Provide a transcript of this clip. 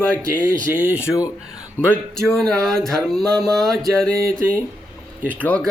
ಕೇಶೇಷು ಮೃತ್ಯುನಾ ಧರ್ಮಮಾಚರೇತಿ. ಈ ಶ್ಲೋಕ.